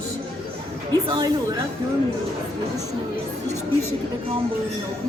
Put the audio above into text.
Biz aile olarak görmüyoruz, görüşmüyoruz. Hiçbir şekilde kan bağım yok.